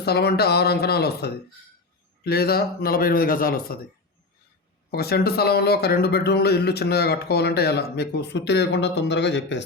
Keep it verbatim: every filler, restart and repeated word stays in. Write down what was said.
స్థలం అంటే ఆరు అంకణాలు వస్తుంది లేదా నలభై ఎనిమిది గజాలు వస్తుంది. ఒక సెంటు స్థలంలో ఒక రెండు బెడ్రూమ్లు ఇల్లు చిన్నగా కట్టుకోవాలంటే ఎలా? మీకు సుత్తి లేకుండా తొందరగా చెప్పేస్తాను.